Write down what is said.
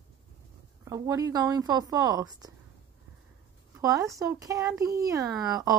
What are you going for first? Press or candy?